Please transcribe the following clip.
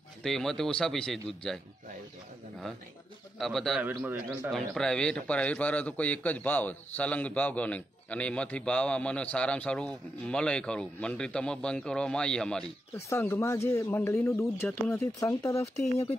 તો એમાં તો ઓછા પૈસે દૂધ જાય. હા, આ બધા પણ પ્રાઇવેટ વાળા તો કોઈ એક જ ભાવ, સલંગ ભાવ ગણે, અને એમાંથી ભાવ અમને સારામાં સારું મળે ખરું. મંડળી તમે બંધ કરવામાં આવી અમારી. તો સંઘમાં જે મંડળીનું દૂધ જતું નથી, સંઘ તરફથી અહીંયા કોઈ